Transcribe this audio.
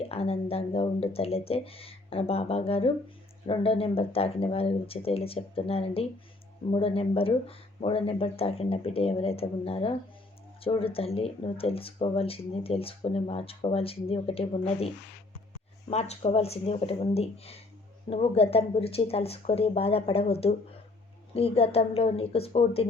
ఆనందంగా ఉండు తల్లి. అయితే మన బాబా గారు రెండో నెంబర్ తాకిన వారి గురించి అయితే ఇలా చెప్తున్నారండి. మూడో నెంబర్ తాకిన బిడ్డ ఎవరైతే ఉన్నారో చూడు తల్లి, నువ్వు తెలుసుకోవాల్సింది తెలుసుకుని మార్చుకోవాల్సింది ఒకటి ఉన్నది, మార్చుకోవాల్సింది ఒకటి ఉంది. నువ్వు గతం గురించి తలుసుకొని బాధపడవద్దు. నీ గతంలో నీకు స్ఫూర్తిని.